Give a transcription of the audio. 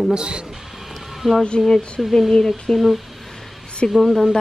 Uma lojinha de souvenir aqui no segundo andar.